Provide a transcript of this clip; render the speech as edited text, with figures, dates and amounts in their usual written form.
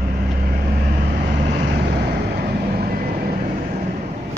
(no speech)